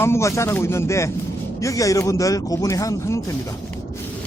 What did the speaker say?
나무가 자라고 있는데 여기가 여러분들 고분의 한 형태입니다.